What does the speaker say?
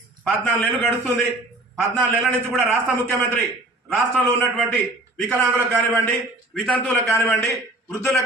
14 నెలలు గడుస్తుంది. 14 నెలల నుంచి కూడా రాష్ట్ర ముఖ్యమంత్రి రాష్ట్రంలో ఉన్నటువంటి వికలాంగులకు కానివ్వండి, వితంతువులకు కానివ్వండి, వృద్ధులకు.